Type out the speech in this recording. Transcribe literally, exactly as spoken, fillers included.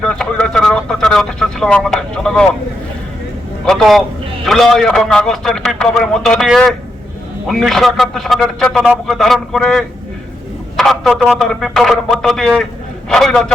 স্বৈরাচারের অত্যাচারে অতিষ্ঠ ছিল বাংলাদেশ জনগণ। গত জুলাই এবং আগস্টের বিপ্লবের মধ্য দিয়ে উনিশশো একাত্তর সালের চেতনা বুকে ধারণ করে ছাত্র জনতার বিপ্লবের মধ্য দিয়ে স্বৈরাচার।